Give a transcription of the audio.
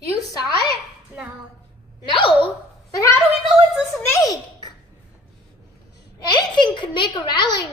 You saw it? No. No? But how do we know it's a snake? Anything could make a rattling.